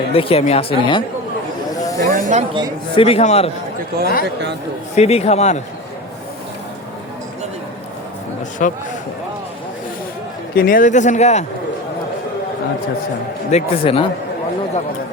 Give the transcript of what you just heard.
দেখি আমি আসেনি। হ্যাঁ, নাম কি? সিবি খামার, সিবি খামার। দর্শক কি নিয়ে যাইতেছেন গা? আচ্ছা আচ্ছা, দেখতেছে না।